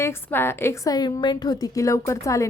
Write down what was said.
Excitement होती की लवकर चालेल.